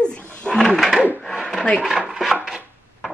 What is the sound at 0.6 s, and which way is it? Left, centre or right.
Speech, centre.